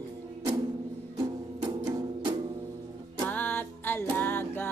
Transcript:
At alaga.